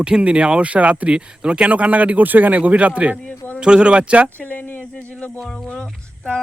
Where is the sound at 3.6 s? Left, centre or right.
Centre.